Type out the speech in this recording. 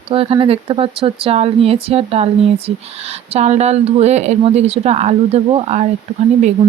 তো এখানে দেখতে পাচ্ছ চাল নিয়েছি আর ডাল নিয়েছি। চাল ডাল ধুয়ে এর মধ্যে কিছুটা আলু দেবো আর একটুখানি বেগুন।